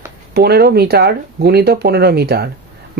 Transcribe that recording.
15 metre গুণিত 15 metre.